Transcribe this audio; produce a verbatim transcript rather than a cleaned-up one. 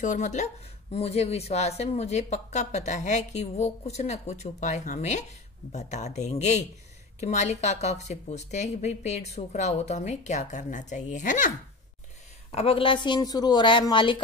Sure मतलब मुझे विश्वास है, मुझे पक्का पता है कि वो कुछ ना कुछ उपाय हमें बता देंगे। कि माली काका से पूछते हैं कि भाई पेड़ सूख रहा हो तो हमें क्या करना चाहिए, है ना। अब अगला सीन शुरू हो रहा है। माली।